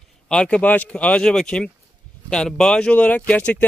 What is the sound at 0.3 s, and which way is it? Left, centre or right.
Speech, centre.